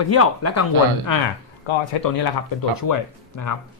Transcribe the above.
เที่ยวและกังวล ใช่ ก็ใช้ตัวนี้แหละครับเป็นตัวช่วยนะครับ